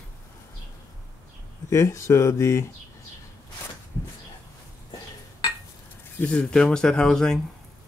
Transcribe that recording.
Okay, so this is the thermostat housing.